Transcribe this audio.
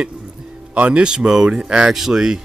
Omnish mode actually